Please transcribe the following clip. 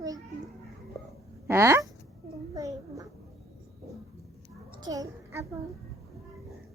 হ্যাঁ।